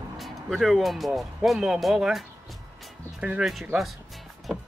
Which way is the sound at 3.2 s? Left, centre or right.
Centre.